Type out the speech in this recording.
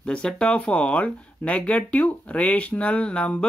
The set of all negative rational number.